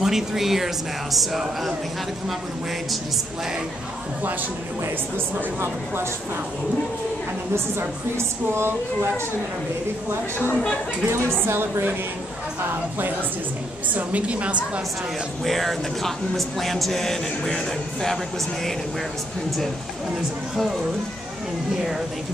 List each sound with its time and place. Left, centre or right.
0.0 s speech: centre
8.5 s a woman's voice: right
10.5 s speech: centre
11.1 s a woman's voice: right
13.9 s a woman's voice: right
15.4 s speech: centre